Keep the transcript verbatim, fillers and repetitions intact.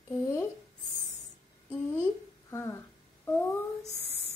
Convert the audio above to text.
E S I R O S.